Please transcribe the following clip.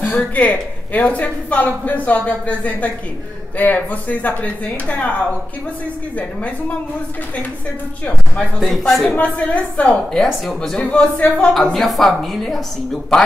Porque eu sempre falo pro pessoal que apresenta aqui, vocês apresentam o que vocês quiserem, mas uma música tem que ser do Tião. Mas você faz uma seleção. É assim, mas de você eu vou A minha família é assim, meu pai.